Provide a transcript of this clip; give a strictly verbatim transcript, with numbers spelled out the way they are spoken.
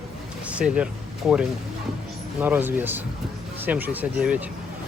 Селер корень на развес сім шістдесят дев'ять.